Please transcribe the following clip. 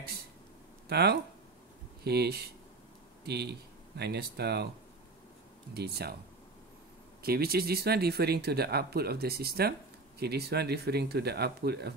X tau H T minus tau d tau. Okay, which is this one referring to the output of the system. Okay, this one referring to the output of